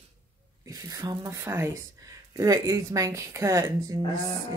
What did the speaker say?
If you find my face, look, these manky curtains in this.